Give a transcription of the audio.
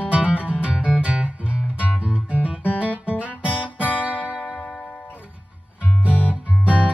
(no speech)